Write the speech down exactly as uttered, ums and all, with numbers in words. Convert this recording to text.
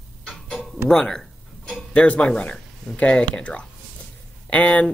Runner. There's my runner. Okay, I can't draw. And